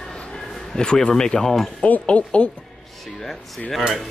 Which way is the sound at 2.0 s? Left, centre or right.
Left.